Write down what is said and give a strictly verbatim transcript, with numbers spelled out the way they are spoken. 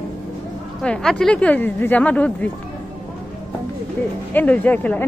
왜? 아, 칠레 켜 jama dozi. Endo jakela.